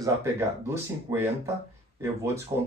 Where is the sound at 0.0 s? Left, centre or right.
Centre.